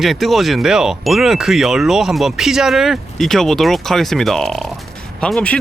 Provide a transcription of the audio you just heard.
굉장히 뜨거워지는데요. 오늘은 그 열로 한번 피자를 익혀보도록 하겠습니다. 방금.